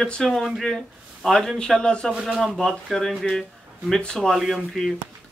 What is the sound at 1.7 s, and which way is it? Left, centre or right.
Speech, centre.